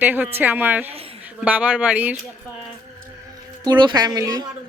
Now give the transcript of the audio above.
এটা হচ্ছে আমার বাবার বাড়ির পুরো ফ্যামিলি।